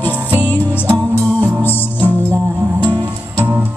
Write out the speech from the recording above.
It feels almost alive.